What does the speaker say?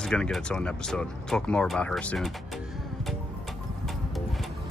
Is going to get its own episode. Talk more about her soon.